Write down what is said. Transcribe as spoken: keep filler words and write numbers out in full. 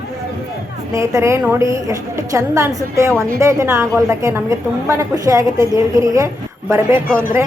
ಸ್ನೇಹಿತರೆ, ನೋಡಿ ಎಷ್ಟು ಚಂದ ಅನಿಸುತ್ತೆ. ಒಂದೇ ದಿನ ಆಗೋಲ್ದಕ್ಕೆ ನಮಗೆ ತುಂಬಾ ಖುಷಿಯಾಗುತ್ತೆ ದೇವಗಿರಿಗೆ ಬರಬೇಕು ಅಂದರೆ.